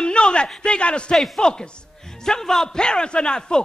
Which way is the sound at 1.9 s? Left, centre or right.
Centre.